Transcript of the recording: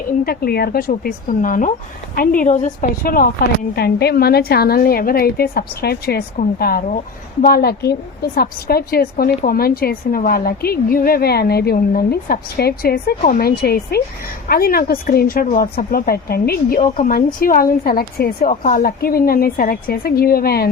ఇంత క్లియర్గా చూపిస్తున్నాను. అండ్ ఈరోజు స్పెషల్ ఆఫర్ ఏంటంటే, మన ఛానల్ని ఎవరైతే సబ్స్క్రైబ్ చేసుకుంటారో వాళ్ళకి, సబ్స్క్రైబ్ చేసుకొని కామెంట్ చేసిన వాళ్ళకి గివ్ అవే అనేది ఉందండి. సబ్స్క్రైబ్ చేసి కామెంట్ చేసి అది నాకు స్క్రీన్ షాట్ వాట్సాప్లో పెట్టండి. ఒక మంచి వాళ్ళని సెలెక్ట్ చేసి, ఒక లక్కీ విన్నర్ని సెలెక్ట్ చేసి గివ్ అవే.